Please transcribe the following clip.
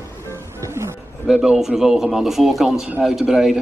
We hebben overwogen om aan de voorkant uit te breiden.